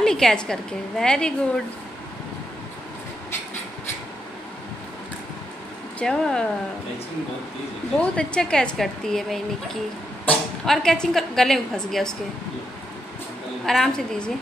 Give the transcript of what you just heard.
Catch करके, very good. बहुत अच्छा कैच करती है मेरी निक्की। और कैचिंग कर, गले में फंस गया उसके, आराम से दीजिए।